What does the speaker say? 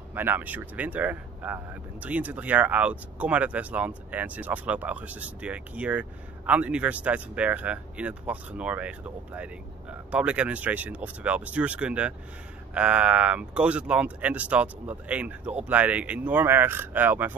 Mijn naam is Sjoerd de Winter, ik ben 23 jaar oud, kom uit het Westland en sinds afgelopen augustus studeer ik hier aan de Universiteit van Bergen in het prachtige Noorwegen de opleiding Public Administration, oftewel bestuurskunde. Koos het land en de stad omdat één, de opleiding enorm erg op mijn